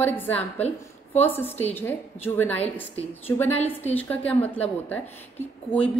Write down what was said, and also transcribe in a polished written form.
For example, first stage है juvenile stage. Juvenile stage का क्या मतलब होता है कि कोई भी